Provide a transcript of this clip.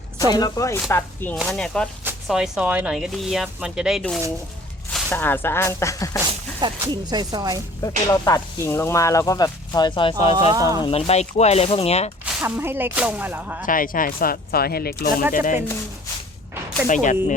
สม แล้วก็ไอ้ตัดกิ่งมันเนี่ยก็ซอยซอยๆหน่อยก็ดีครับ มันจะได้ดูสะอาดสะอ้านตา ตัดกิ่งซอย ก็คือเราตัดกิ่งลงมาเราก็แบบซอยซอยซอยซอยซอยเหมือนใบกล้วยเลยพวกเนี้ย ๆทำให้เล็กลงอะเหรอคะ ใช่ใช่ซอยซอยให้เล็กลง แล้วก็ มันจะได้ จะเป็น ประหยัดเนื้อ ปุ๋ย